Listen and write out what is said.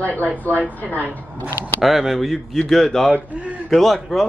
Light, lights, lights tonight. All right, man. Well, you good, dog. Good luck, bro.